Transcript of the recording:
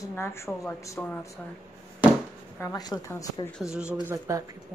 An actual like storm outside. But I'm actually kind of scared because there's always like bad people.